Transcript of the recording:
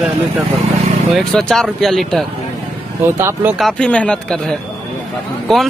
Litre पड़ता है। वो 104 रुपया लीटर। वो तो आप लोग काफी मेहनत कर रहे हैं। कौन?